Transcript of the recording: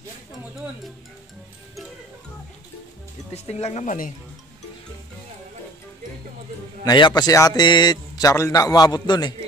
I-testing lang naman eh. Nahiya pa si Ate Charlie na umabot dun eh.